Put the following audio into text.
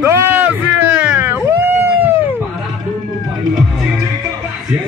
12!